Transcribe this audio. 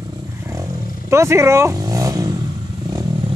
2-0.